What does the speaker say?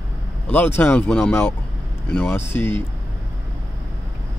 A lot of times when I'm out, you know, I see